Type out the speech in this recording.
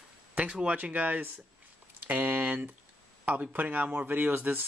Thanks for watching, guys, and I'll be putting out more videos this